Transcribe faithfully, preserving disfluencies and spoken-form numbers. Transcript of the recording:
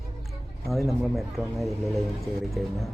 ആദ്യം നമ്മൾ മെട്രോന്ന് യെല്ലോ ലൈനിൽ കയറി കഴിഞ്ഞാൽ.